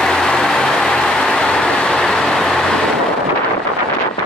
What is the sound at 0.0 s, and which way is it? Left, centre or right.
Vehicle, centre.